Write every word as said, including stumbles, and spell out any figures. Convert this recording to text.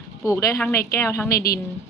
ปลูกได้ทั้งในแก้วทั้งในดิน